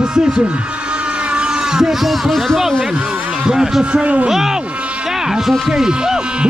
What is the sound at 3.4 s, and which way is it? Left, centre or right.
Speech, centre.